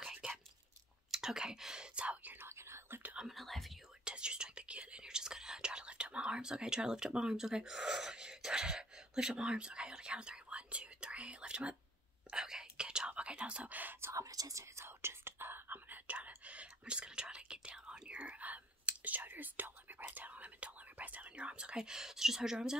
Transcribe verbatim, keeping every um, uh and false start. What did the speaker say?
Okay, good. Okay, so you're not gonna lift. I'm gonna let you test your strength again, and you're just gonna try to lift up my arms. Okay, try to lift up my arms. Okay, lift up my arms. Okay, on the count of three. One, two, three. Lift them up. Okay, good job. Okay, now so so I'm gonna test it. So just uh, I'm gonna try to. I'm just gonna try to get down on your um shoulders. Don't let me press down on them, and don't let me press down on your arms. Okay, so just hold your arms out.